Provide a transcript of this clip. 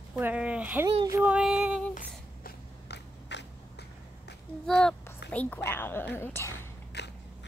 We're heading towards the playground.